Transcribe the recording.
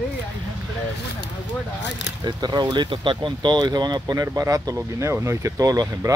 Sí, ahí sembré una, ahora ahí. Este Raulito está con todo y se van a poner baratos los guineos. No, y que todo lo ha sembrado.